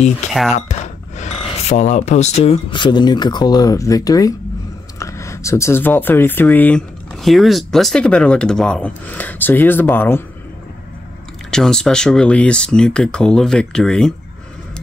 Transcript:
Cap Fallout poster for the Nuka-Cola Victory. So it says Vault 33. Let's take a better look at the bottle. So here's the bottle. Jones Special Release Nuka-Cola Victory.